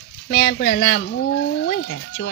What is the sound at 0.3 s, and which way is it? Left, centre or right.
Speech, left.